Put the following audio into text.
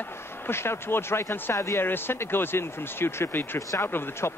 Pushed out towards right-hand side of the area. Centre goes in from Stu Tripley, drifts out over the top.